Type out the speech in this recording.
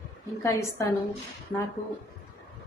ఇంకా ఇస్తాను. నాకు.